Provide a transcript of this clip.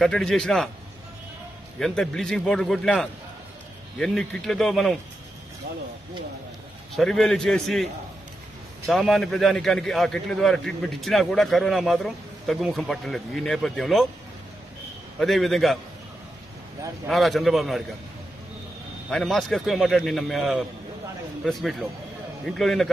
కట్టడి చేసినా, ఎంత బ్లీచింగ్ పౌడర్ కొట్టినా, ఎన్ని కిట్లతో మనం సర్వేలు చేసి సామాన్య ప్రజానికానికి ఆ కిట్ల ద్వారా ట్రీట్మెంట్ ఇచ్చినా కూడా కరోనా మాత్రం తగ్గుముఖం పట్టడం లేదు. ఈ నేపథ్యంలో అదేవిధంగా నారా చంద్రబాబు నాయుడు గారు ఆయన మాస్క్ వేసుకుని మాట్లాడి నిన్న ప్రెస్ మీట్లో ఇంట్లో నిన్న.